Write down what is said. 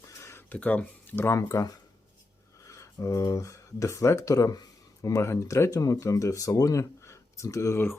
Така рамка дефлектора у Мегані 3, там, де в салоні.